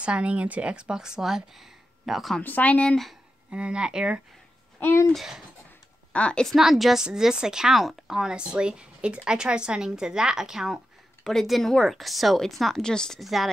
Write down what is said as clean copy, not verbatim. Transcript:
Signing into xboxlive.com sign in, and then that error. And it's not just this account, honestly. I tried signing into that account, but it didn't work. So it's not just that